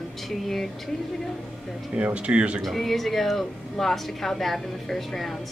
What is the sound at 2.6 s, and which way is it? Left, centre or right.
A woman's voice, centre.